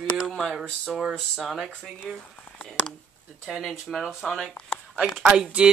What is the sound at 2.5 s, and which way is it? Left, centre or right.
Speech, centre.